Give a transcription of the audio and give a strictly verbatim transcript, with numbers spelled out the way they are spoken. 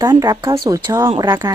ต้อนรับเข้าสู่ช่องราคา